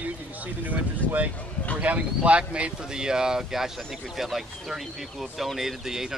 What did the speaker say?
You can see the new entranceway. We're having a plaque made for the, gosh, I think we've got like 30 people who have donated the 800.